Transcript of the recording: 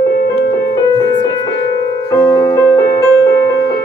(no speech)